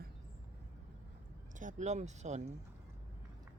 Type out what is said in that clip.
ชอบร่มสน